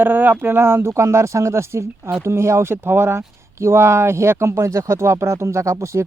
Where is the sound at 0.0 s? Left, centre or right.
Right.